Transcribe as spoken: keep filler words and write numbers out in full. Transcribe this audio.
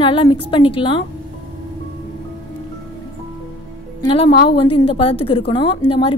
நல்லா மிக்ஸ் பண்ணிக்கலாம். நல்லா மாவு வந்து இந்த பதத்துக்கு இருக்கணும். இந்த மாதிரி.